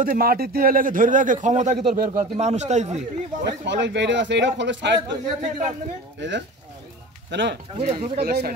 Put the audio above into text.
যদি মাটিতে হলে ধরে রাখে ক্ষমতা কি তোর বের কর, তুই মানুষ তাই কি? খলস বেরিয়ে আছে, এটা খলস ছাড় তো। এই যে, তাই না?